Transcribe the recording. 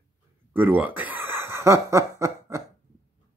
Good work.